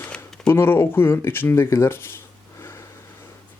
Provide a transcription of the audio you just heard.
Bunları okuyun. İçindekiler.